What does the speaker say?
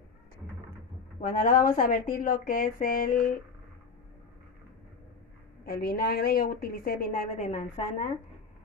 Bueno, ahora vamos a vertir lo que es el vinagre. Yo utilicé vinagre de manzana.